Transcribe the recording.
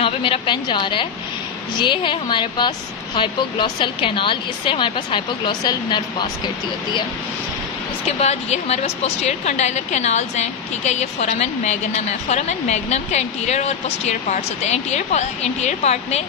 यहाँ पे मेरा पेन जा रहा है, ये है हमारे पास हाइपोग्लोसल कैनाल, इससे हमारे पास हाइपोग्लोसल नर्व पास करती होती है। उसके बाद ये हमारे पास posterior condylar canals हैं, ठीक है। ये फोरामेन मैग्नम है। फोरामेन मैग्नम के इंटीरियर और पोस्टीरियर पार्ट्स होते हैं। इंटीरियर पार्ट में